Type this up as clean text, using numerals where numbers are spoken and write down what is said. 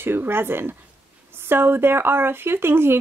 To resin. So there are a few things you need